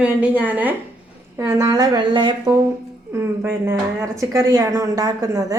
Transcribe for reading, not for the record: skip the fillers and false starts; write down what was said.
വേണ്ടി ഞാൻ നാളെ വെള്ളയപ്പവും പിന്നെ ഇറച്ചിക്കറിയാണ് ഉണ്ടാക്കുന്നത്.